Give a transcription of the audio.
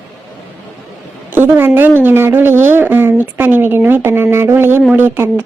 இது வந்து நீங்கள் நடுவுலையே மிக்ஸ் பண்ணி விடணும். இப்போ நான் நடுவுலையே மூடியை திறந்துட்டேன்.